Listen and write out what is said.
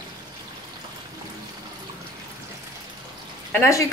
And as you